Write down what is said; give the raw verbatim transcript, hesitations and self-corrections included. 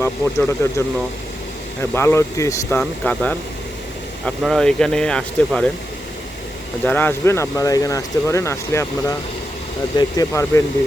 বা পর্যটকের জন্য ভালো একটি স্থান কাতার। আপনারা এখানে আসতে পারেন, যারা আসবেন আপনারা এখানে আসতে পারেন। আসলে আপনারা দেখতে পারবেন।